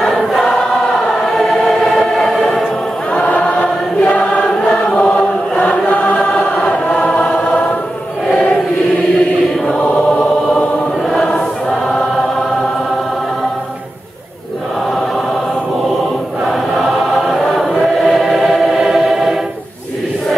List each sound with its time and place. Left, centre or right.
0.3 s choir: centre
3.1 s choir: centre
4.4 s choir: centre
5.6 s choir: left
9.7 s choir: left
16.4 s choir: centre